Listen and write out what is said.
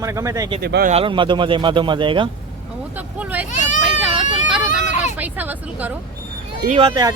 મને ગમે ત્યાં કહેતી, ભાઈ હાલો ને માધવમાં જાય, માધવમાં જાય કા. હું તો ફૂલ પૈસા વસૂલ કરું, તમે કોઈ પૈસા વસૂલ કરો. એ વાત.